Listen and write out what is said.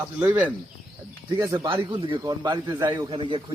আপনি লইবেন? ঠিক আছে, বাড়ি কোন দিকে? কোন বাড়িতে যাই, ওখানে গিয়ে।